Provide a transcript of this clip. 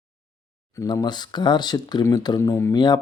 नमस्कार शेतकरी मित्रांनो, मी.